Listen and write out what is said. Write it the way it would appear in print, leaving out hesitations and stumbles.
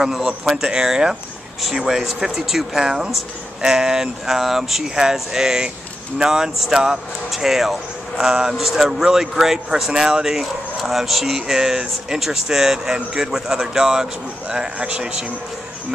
From the La Puente area. She weighs 52 pounds, and she has a non-stop tail. Just a really great personality. She is interested and good with other dogs. Actually, she